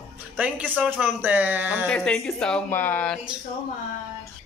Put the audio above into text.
Thank you so much, Ma'am Tess. Ma'am Tess, thank you so much. Thank you so much.